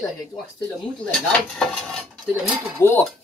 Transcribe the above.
Gente, uma telha muito legal, telha muito boa.